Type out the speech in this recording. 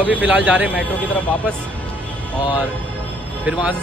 अभी फ़िलहाल जा रहे हैं मेट्रो की तरफ वापस और फिर वहाँ से।